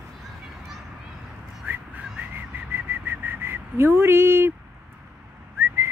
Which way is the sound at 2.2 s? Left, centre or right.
Right.